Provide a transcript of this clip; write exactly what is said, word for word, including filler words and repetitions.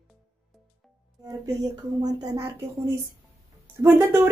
Yaa Rabbi, yakka uumaan ta'an arge kunis. Wanta.